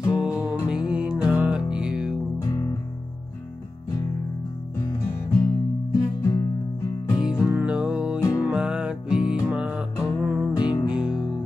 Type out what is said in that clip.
For me, not you. Even though you might be my only muse.